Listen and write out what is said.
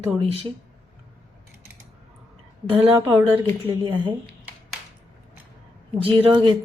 थोडीशी धना पावडर घेतलेली आहे, जिरं घेत.